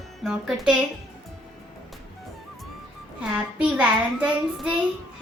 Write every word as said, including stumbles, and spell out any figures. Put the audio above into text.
നോക്കട്ടെ. Happy Valentine's Day.